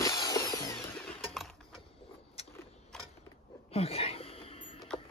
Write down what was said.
Okay.